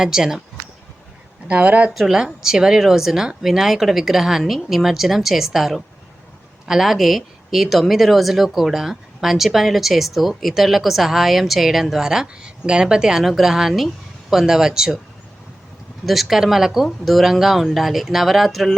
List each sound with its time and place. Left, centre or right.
0.0 s speech: centre
1.5 s speech: right
1.9 s speech: centre
16.0 s speech: centre